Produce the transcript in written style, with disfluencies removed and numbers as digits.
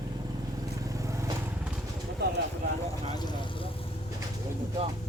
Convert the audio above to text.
บ่ต้องแล้วคุณว่า หาอยู่หรอก บ่ต้อง